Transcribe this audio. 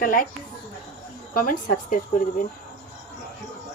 Like, comment, subscribe করে দেবেন।